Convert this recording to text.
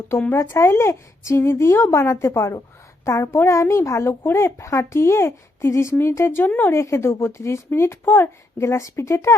তোমরা চাইলে চিনি দিয়েও বানাতে পারো। তারপরে আমি ভালো করে ফাটিয়ে 30 মিনিটের জন্য রেখে দেবো। 30 মিনিট পর গ্লাস পিঠেটা।